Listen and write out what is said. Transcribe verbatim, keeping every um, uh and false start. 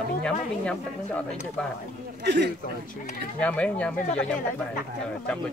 មីញ៉ាំមីញ៉ាំទឹកហ្នឹងទៅអត់អីទេបាទញ៉ាំហ៎ញ៉ាំហ៎មកយកញ៉ាំទឹកដែរចាំ។